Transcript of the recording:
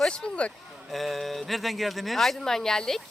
Hoş bulduk. Nereden geldiniz? Aydın'dan geldik.